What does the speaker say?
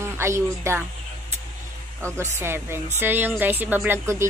Ayuda. August 7. So, yung guys, iba-vlog ko din.